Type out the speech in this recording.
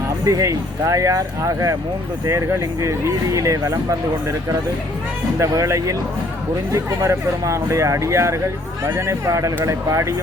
அம்பிகை தாயார் ஆக 3 தேர்கள் இங்கு வீதியிலே வலம் வந்து கொண்டிருக்கிறது. இந்த வேளையில் குறிஞ்சிக்குமர பெருமானுடைய அடியார்கள் பஜனை பாடல்களை பாடியும்.